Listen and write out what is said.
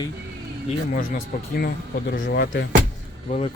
І можна спокійно подорожувати великою.